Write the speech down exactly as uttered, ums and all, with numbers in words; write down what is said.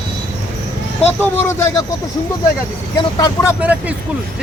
কত বড় জায়গা, কত সুন্দর জায়গা দিছি, কেন তারপর আপনার একটা স্কুল।